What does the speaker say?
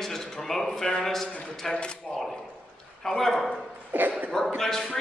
Is to promote fairness and protect equality. However, workplace